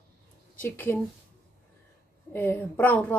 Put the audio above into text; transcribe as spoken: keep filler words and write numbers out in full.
Chicken, brown.